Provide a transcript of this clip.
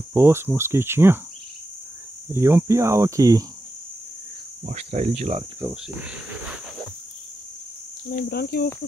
Poço, mosquitinho. E um piau aqui. Vou mostrar ele de lado aqui pra vocês. Lembrando que o